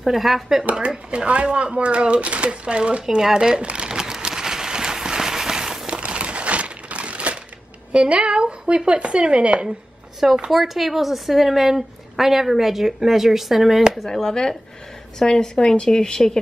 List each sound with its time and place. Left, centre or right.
0.0 s a woman's voice: centre
0.8 s speech: right
3.3 s a sound: right
5.9 s crumpling: right
7.9 s speech: right
10.5 s a woman's voice: centre
14.0 s a woman's voice: centre